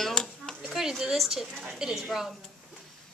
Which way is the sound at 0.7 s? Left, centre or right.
Centre.